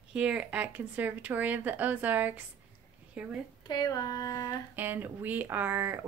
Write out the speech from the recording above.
Here at Conservatory of the Ozarks, here with Kayla. And we are